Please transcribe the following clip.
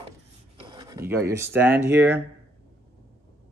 You got your stand here.